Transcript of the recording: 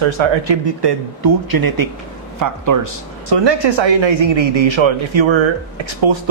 Are attributed to genetic factors. So next is ionizing radiation. If you were exposed to